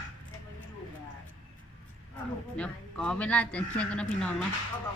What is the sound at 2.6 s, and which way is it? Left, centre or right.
A woman's voice, centre.